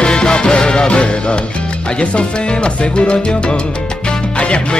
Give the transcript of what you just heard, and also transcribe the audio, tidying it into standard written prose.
Verdadera. Ay, eso se lo aseguro yo. Ay, es mi